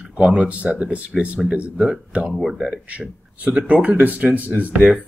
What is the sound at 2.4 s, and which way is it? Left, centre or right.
Speech, centre.